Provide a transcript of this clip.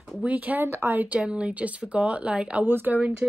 Weekend, I generally just forgot. Like, I was going to.